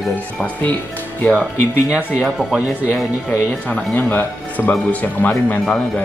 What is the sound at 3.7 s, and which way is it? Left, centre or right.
Speech, left.